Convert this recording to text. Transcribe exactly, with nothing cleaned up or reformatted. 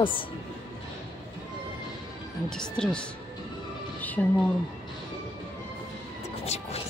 Антистресс. Все норм. Такой прикольный.